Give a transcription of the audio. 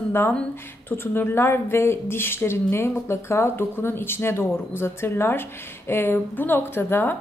Tutunurlar ve dişlerini mutlaka dokunun içine doğru uzatırlar. Bu noktada.